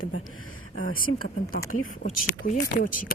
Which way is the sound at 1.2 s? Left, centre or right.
Left.